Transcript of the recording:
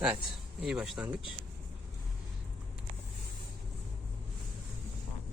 Evet, iyi başlangıç.